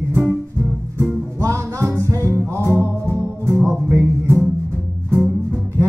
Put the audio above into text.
Why not take all of me?